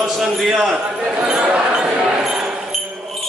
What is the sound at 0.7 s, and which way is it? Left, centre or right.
Basketball bounce, centre.